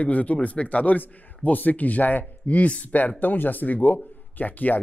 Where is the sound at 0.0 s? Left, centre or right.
Left.